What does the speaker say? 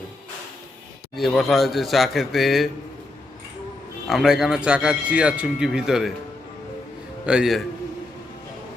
দিয়ে বসা হয়েছে চা খেতে। আমরা এখানে চা খাচ্ছি আর চুমকি ভিতরে। এই যে।